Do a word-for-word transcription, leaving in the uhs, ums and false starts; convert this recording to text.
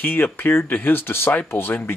He appeared to his disciples and